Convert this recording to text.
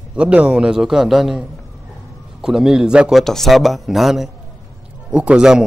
Labda unaweza ukaa ndani kuna mili zako hata 7, 8 uko zamu.